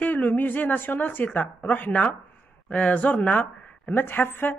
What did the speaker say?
Le musée national Celta. رحنا زرنا متحف.